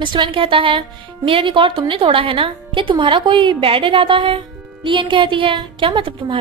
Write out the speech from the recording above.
Mister van कहता है, मेरा रिकॉर्ड तुमने तोड़ा है ना, क्या तुम्हारा कोई बैड इरादा है? लियन कहती है, क्या मतलब तुम्हारा?